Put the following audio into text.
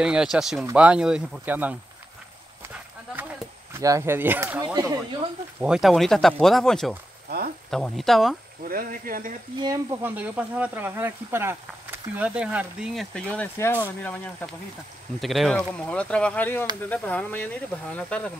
Quieren echarse un baño, dije, porque andan. Andamos el... Ya es día. Uy, está bonita esta poda, Poncho. ¿Ah? Está bonita, ¿va? Por eso es que desde tiempo, cuando yo pasaba a trabajar aquí para Ciudad de Jardín, yo deseaba venir a bañar esta posita. No te creo. Pero como solo a trabajar iba, ¿me entendés? Pasaba en la mañanita y pasaba en la tarde.